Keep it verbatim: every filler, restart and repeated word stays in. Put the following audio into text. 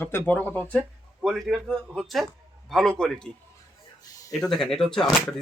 সবথেকে বড় কথা হচ্ছে কোয়ালিটি হচ্ছে ভালো কোয়ালিটি। এটা দেখেন, এটা হচ্ছে আরেকটা।